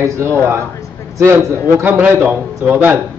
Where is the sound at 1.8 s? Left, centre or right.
Right.